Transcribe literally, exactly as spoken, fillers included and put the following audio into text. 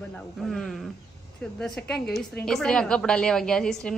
બનાવવું પડે. હમ દર્શક ક્યાં ગયો? ઇસ્ત્રી. ઇસ્ત્રીના કપડા લેવા ગયા છે. ઇસ્ત્રી.